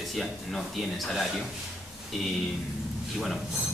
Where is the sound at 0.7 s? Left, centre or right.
Centre.